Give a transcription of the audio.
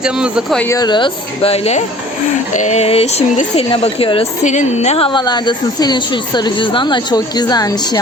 Camımızı koyuyoruz böyle. Şimdi Selin'e bakıyoruz. Selin, ne havalardasın? Selin, şu sarı cüzdan da çok güzelmiş ya.